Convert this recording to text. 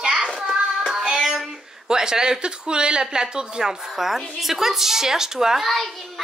Ouais, j'allais tout rouler le plateau de viande froide. C'est quoi tu cherches, toi?